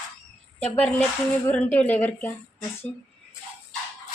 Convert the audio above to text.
त्या बरण्यात मी भरून ठेवले बरं का अशी.